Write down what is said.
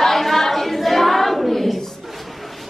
China is the hungriest.